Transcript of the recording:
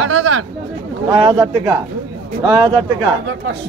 9000 টাকা, 9000 টাকা।